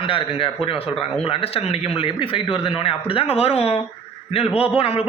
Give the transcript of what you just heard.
இருக்குங்க. பூர்ணிமா சொல்கிறாங்க, உங்களை அண்டர்ஸ்டாண்ட் பண்ணிக்க முடியல, எப்படி ஃபைட் வருதுன்னொடனே. அப்படி தாங்க வரும், இனிமேல் போக போக நம்மளுக்கு.